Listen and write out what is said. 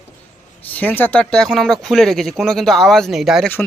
Sensor তারটা এখন আমরা খুলে রেখেছি, কোনো কিন্তু আওয়াজ নেই, ডাইরেক্ট।